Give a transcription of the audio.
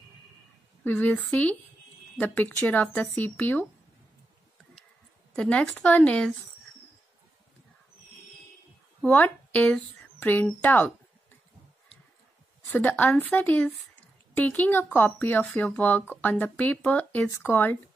We will see the picture of the CPU. The next one is, what is printout? So the answer is, taking a copy of your work on the paper is called